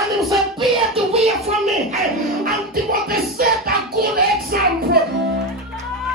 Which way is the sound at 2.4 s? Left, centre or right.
Right.